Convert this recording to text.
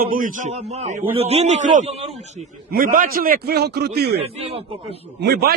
обличчі. У людини кров. Ми бачили, як ви його крутили. Ми бачили.